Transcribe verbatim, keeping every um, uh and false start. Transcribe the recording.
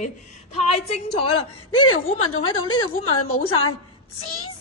太精彩啦！呢條虎紋仲喺度，呢條虎紋係冇晒，黐。